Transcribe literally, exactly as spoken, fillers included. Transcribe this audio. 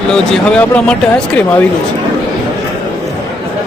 લો જી, હવે આપણા માટે આઈસ્ક્રીમ આવી ગઈ છે.